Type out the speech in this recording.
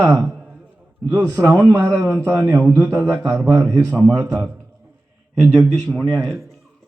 जो श्रावण महाराजांचा आणि अवधूताचा कारभार हे सांभाळतात, हे जगदीश मोने आहेत.